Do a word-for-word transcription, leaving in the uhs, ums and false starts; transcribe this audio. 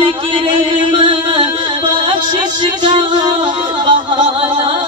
की रहमत बख्शिश का बहाना।